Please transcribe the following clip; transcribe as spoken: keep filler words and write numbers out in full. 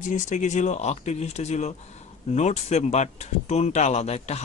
জিনিসটা কি ছিল? অক্টেভ জিনিসটা ছিল note same but টোনটা আলাদা, একটা।